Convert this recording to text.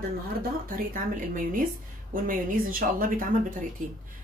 النهارده طريقه عمل المايونيز، والمايونيز ان شاء الله بيتعمل بطريقتين.